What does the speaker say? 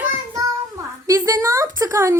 Biz de ne yaptık anne?